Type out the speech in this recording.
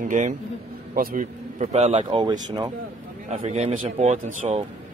Game, but we prepare like always. Every game is important, so.